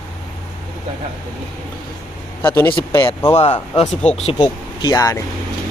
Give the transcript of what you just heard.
ถ้าตัวนี้ 18 เพราะว่า เออ16 16 PR เนี่ย